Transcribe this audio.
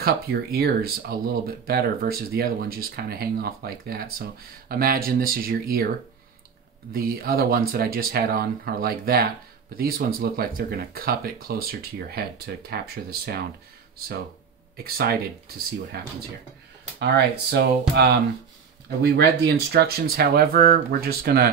cup your ears a little bit better versus the other ones just kind of hang off like that. So imagine this is your ear. The other ones that I just had on are like that, but these ones look like they're going to cup it closer to your head to capture the sound. So excited to see what happens here. All right, so we read the instructions. However, we're just gonna